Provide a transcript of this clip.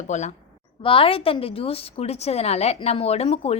போகலாம். வாழைத்தண்டு ஜூஸ் குடித்ததுனால நம்ம உடம்புக்கு.